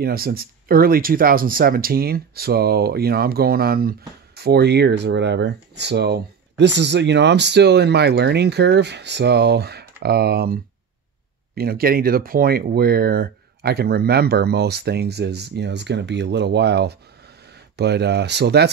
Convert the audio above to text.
since early 2017. So, I'm going on 4 years or whatever. So this is, I'm still in my learning curve. So, getting to the point where I can remember most things is, is going to be a little while. But so that's